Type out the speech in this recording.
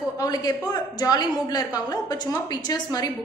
அவளுக்கு எப்போ ஜாலி மூட்ல இருக்காங்களோ அப்போ சும்மா பிக்சர்ஸ் மாதிரி.